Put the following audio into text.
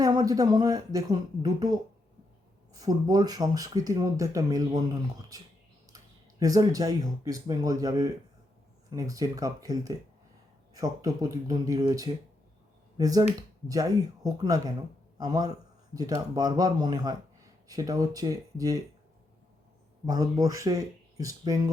আমার যেটা মনে হয়, দেখুন, দুটো ফুটবল সংস্কৃতির মধ্যে একটা মেলবন্ধন ঘটছে। রেজাল্ট যাই হোক, ইস্টবেঙ্গল যাবে next gen cup খেলতে, শক্ত প্রতিদ্বন্দ্বী রয়েছে। রেজাল্ট যাই হোক না কেন, আমার যেটা বারবার মনে হয় সেটা হচ্ছে যে ভারতবর্ষে ইস্টবেঙ্গল।